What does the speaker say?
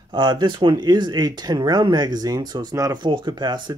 This one is a 10-round magazine, so it's not a full capacity.